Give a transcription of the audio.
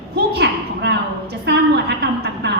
คู่แข่งของเราจะสร้างวาทกรรมต่างๆ